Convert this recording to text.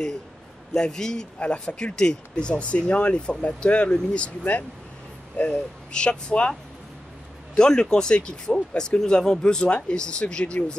La vie à la faculté, les enseignants, les formateurs, le ministre lui-même, chaque fois donne le conseil qu'il faut parce que nous avons besoin, et c'est ce que j'ai dit aux